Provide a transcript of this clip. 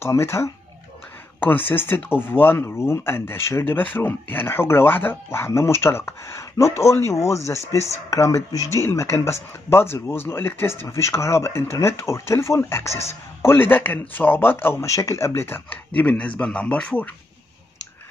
إقامتها consisted of one room and a shared bathroom، يعني حجرة واحدة وحمام مشترك. Not only was the space cramped، مش دي المكان بس، but there was no electricity، مفيش كهرباء، internet or telephone access. كل ده كان صعوبات أو مشاكل قابلتها. دي بالنسبة ل number 4.